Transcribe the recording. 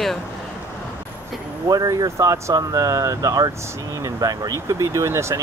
What are your thoughts on the art scene in Bangor? You could be doing this any